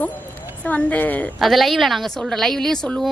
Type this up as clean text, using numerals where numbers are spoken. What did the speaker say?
So வந்து அது லைவ்ல நாங்கள் சொல்கிறோம், லைவ்லேயும் சொல்லுவோம்.